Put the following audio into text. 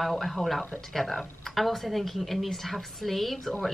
A whole outfit together. I'm also thinking it needs to have sleeves or at